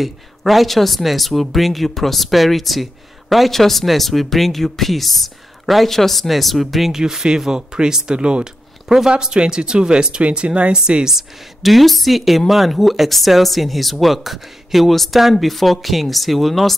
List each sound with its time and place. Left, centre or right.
0.0 s speech: centre
6.9 s speech: centre
8.8 s speech: centre
9.2 s speech: right
11.1 s speech: centre